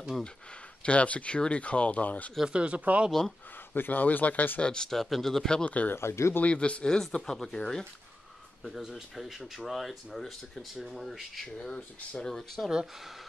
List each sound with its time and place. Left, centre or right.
0.8 s speech: left
2.4 s speech: right
3.1 s speech: centre
3.5 s speech: left
4.6 s speech: centre
4.9 s speech: centre
5.7 s speech: left
5.9 s speech: left
6.4 s speech: left
8.6 s speech: centre
11.4 s speech: centre
12.5 s speech: centre